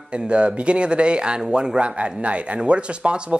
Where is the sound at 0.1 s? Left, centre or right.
Right.